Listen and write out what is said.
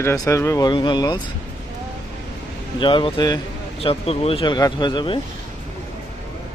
এটা ছাড়বে বরগুনা লঞ্চ। যাওয়ার পথে চাঁদপুর বরিশাল ঘাট হয়ে যাবে।